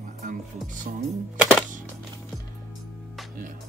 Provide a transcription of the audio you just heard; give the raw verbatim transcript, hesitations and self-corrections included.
A handful of songs. Yeah.